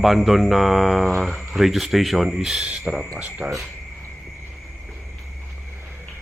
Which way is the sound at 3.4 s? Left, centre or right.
Centre.